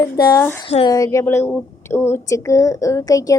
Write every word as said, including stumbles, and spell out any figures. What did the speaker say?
എന്താ, നമ്മൾ ഉച്ചക്ക് കഴിക്കാൻ.